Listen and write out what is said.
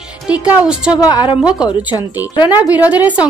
ଟିକା ଉତ୍ସବ ଆରମ୍ଭ କରୁଛନ୍ତି। କରୋନା ବିରୋଧରେ।